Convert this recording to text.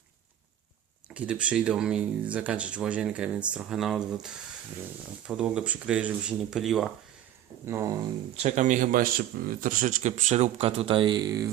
Kiedy przyjdą mi zakańczać łazienkę, więc trochę na odwrót podłogę przykryję, żeby się nie pyliła. No, czeka mnie chyba jeszcze troszeczkę przeróbka tutaj.